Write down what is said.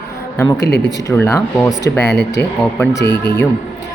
നമുക്ക് ലഭിച്ചിട്ടുള്ള post ballot open ചെയ്യുകയും.